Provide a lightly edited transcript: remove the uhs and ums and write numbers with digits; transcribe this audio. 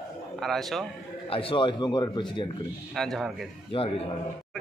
ᱟᱨ ᱟᱭᱥᱳ? ᱟᱭᱥᱳ ᱳᱭᱮᱥᱴ ᱵᱮᱝᱜᱚᱞ ᱨᱮᱱ ᱯᱨᱮᱥᱤᱰᱮᱱᱴ ᱠᱟᱹᱱᱟᱹᱧ᱾ ᱦᱮᱸ, ᱡᱚᱦᱟᱨ ᱜᱮ᱾ ᱡᱚᱦᱟᱨ ᱜᱮ, ᱡᱚᱦᱟᱨ ᱜᱮ᱾